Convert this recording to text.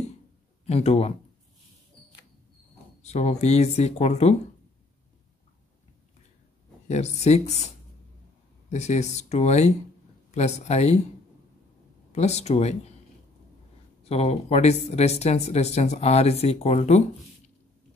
Into 1. So V is equal to here 6, this is 2i plus I plus 2i. So what is resistance? Resistance R is equal to